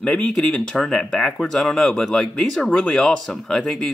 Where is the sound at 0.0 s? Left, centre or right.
Centre.